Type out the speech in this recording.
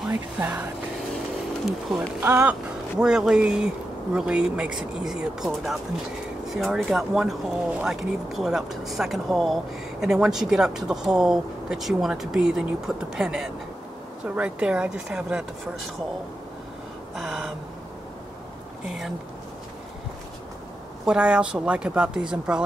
Like that. You pull it up. Really, really makes it easy to pull it up. And see, I already got one hole. I can even pull it up to the second hole. And then once you get up to the hole that you want it to be, then you put the pin in. So right there, I just have it at the first hole. And what I also like about these umbrella